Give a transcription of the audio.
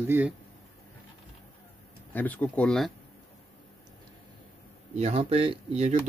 है। अब इसको खोलना है। यहाँ पे ये जो।